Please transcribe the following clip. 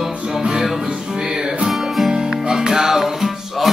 Zo'n wilde sfeer. Ach ja, ons.